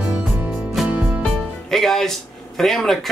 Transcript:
Hey guys, today I'm going to